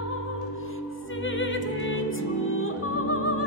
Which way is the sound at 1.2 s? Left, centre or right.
Left.